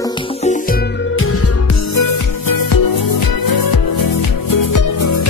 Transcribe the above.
(no speech)